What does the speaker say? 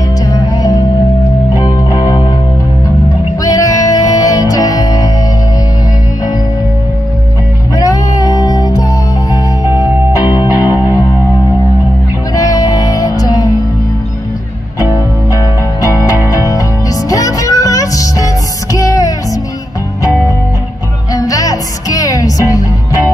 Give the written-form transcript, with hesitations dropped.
Die. When I die. When I die. When I die. There's nothing much that scares me, and that scares me.